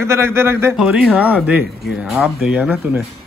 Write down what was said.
रख दे रख दे रख दे। थोड़ी हाँ दे, आप दे ना तूने।